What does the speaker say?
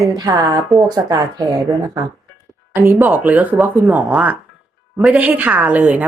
ทาพวก scar care ด้วยนะคะ อันนี้บอกเลยก็คือว่าคุณหมออ่ะ ไม่ได้ให้ทาเลยนะ